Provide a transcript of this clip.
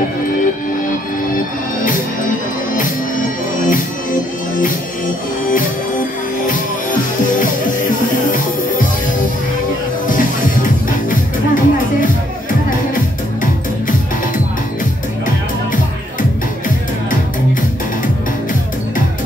啊，好大聲，好大聲。